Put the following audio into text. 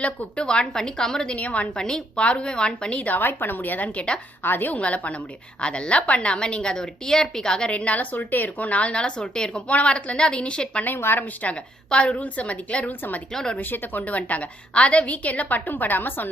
கூப்பிட்டு வார்ன் பண்ணி, கமருதீனையும் வார்ன் பண்ணி, பாருவையும் வார்ன் பண்ணி இதை அவாய்ட் பண்ண முடியாதான்னு கேட்டால் அதையும் உங்களால் பண்ண முடியும். அதெல்லாம் பண்ணாமல் நீங்கள் அதை ஒரு டிஆர்பிக்காக 2 நாளாக சொல்லிட்டே இருக்கும், 4 நாளாக சொல்லிட்டே இருக்கும். போன வாரத்துலேருந்து அதை இனிஷியேட் பண்ண இவங்க ஆரம்பிச்சிட்டாங்க. பாரு ரூல்ஸை மதிக்கல, ரூல்ஸை மதிக்கல ஒரு விஷயத்தை கொண்டு வந்துட்டாங்க. அதை வீக்கெண்டில் பட்டும் படாமல் சொன்னாங்க.